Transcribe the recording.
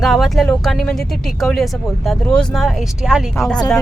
गावातल्या लोकांनी म्हणजे ती टिकवली असं बोलतात. रोज ना एसटी आली की 10-10.